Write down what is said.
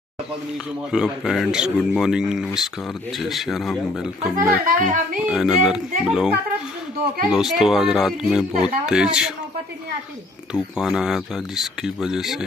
Hello friends, good morning, नमस्कार, जय Siya Ram, welcome back to another blog. दोस्तों, आज रात में बहुत तेज तूफान आया था, जिसकी वजह से।